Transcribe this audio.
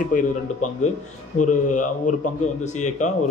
பயிறு 2 பங்கு, ஒரு பங்கு வந்து சீயக்காய், ஒரு